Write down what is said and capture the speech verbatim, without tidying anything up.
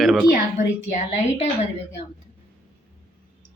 ಇರ್ಬೇಕು. ಯಾಕೆ ಬರೀತೀಯ? ಲೈಟಾಗಿ ಬರಿಬೇಕು ಯಾವತ್ತು.